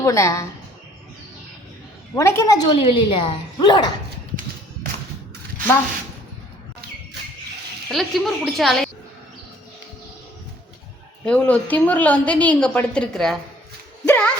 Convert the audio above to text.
போன? உனக்கு என்ன ஜோலி வெளியில? உள்ளோடா வா. எல்லாம் திமிர் பிடிச்ச அலை. எவ்வளோ திமிரில் வந்து நீ இங்கே படுத்திருக்கிற. இதுடா.